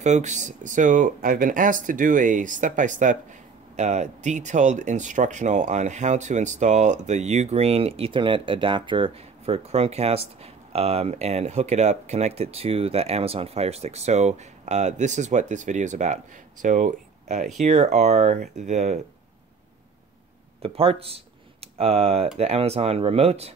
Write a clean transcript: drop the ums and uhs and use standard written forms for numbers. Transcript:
Folks, so I've been asked to do a step-by-step detailed instructional on how to install the Ugreen Ethernet adapter for Chromecast and hook it up, connect it to the Amazon Firestick. So this is what this video is about. So here are the parts, the Amazon remote.